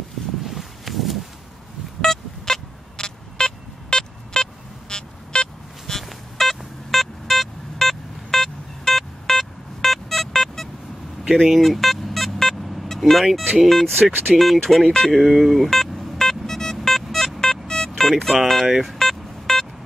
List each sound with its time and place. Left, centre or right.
0.4 s a sound: centre
2.0 s vehicle: centre
5.9 s a sound: centre
11.3 s speech: centre
11.6 s vehicle: centre
13.0 s speech: centre
13.7 s speech: centre
15.1 s speech: centre
16.2 s a sound: centre
16.8 s music: centre
18.3 s speech: centre
18.8 s a sound: centre